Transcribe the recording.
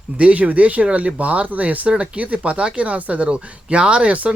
ದೇಶ ವಿದೇಶಗಳಲ್ಲಿ ಭಾರತದ ಹೆಸರಿನ ಕೀರ್ತಿ ಪತಾಕೆಯನ್ನು ಹಾರಿಸ್ತಾ ಇದ್ದರು. ಯಾರ ಹೆಸರನ್ನು.